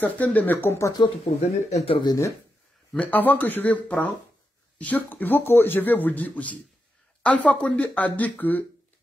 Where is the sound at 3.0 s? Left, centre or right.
Left.